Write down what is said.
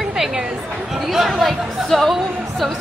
Thing is, these are like so, so